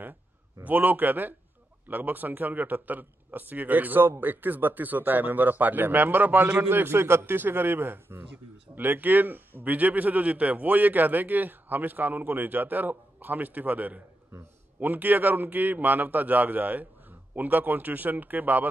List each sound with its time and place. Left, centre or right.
0.7 s a man's voice: right